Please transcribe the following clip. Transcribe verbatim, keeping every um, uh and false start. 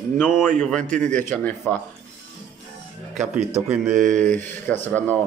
Noi juventini dieci anni fa, capito? Quindi, cazzo, quando